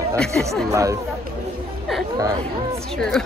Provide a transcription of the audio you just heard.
That's just life. It's true.